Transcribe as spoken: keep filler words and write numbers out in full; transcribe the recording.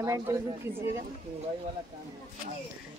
Comment जरूर कीजिएगा।